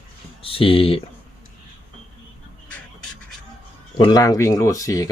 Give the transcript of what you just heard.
4บนล่างวิ่งรูด4